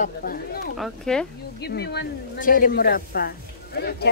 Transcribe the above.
Okay. You give me one. Cherry murabba.